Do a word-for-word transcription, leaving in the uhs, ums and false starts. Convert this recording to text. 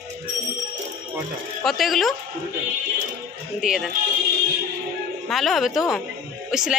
কত এগুলো? দিয়ে দেন, ভালো হবে তো? ওই সেলাই।